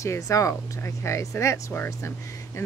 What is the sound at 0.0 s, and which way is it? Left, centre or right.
Speech, left.